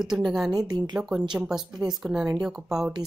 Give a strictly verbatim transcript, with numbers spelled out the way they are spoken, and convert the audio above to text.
మరుగుతుండగానే దీంట్లో కొంచెం పసుపు వేసుకున్నానండి, ఒక పావు టీ.